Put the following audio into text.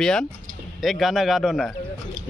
Biyan, ek gana ga do na.